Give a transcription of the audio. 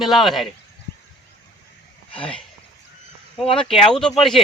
લાવે થાય રે. હાય. હું મને કહેવું તો પડશે.